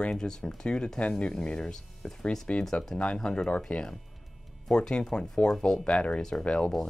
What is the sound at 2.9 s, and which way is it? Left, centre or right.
Speech, left.